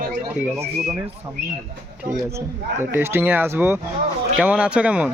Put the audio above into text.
ঠিক আছে। বক্স গোডাউনের সামনেই হবে। ঠিক আছে, তো টেস্টিংয়ে আসবো। কেমন আছো? কেমন?